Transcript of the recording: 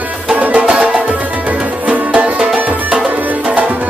(no speech)